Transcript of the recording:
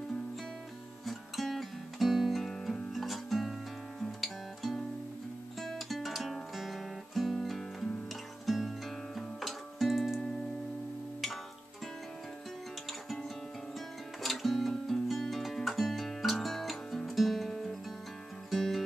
(no speech)